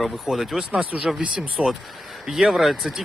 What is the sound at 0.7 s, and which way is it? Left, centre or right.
Speech, right.